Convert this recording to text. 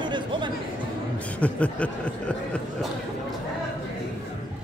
This woman.